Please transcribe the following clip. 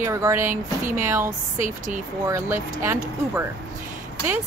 Regarding female safety for Lyft and Uber. This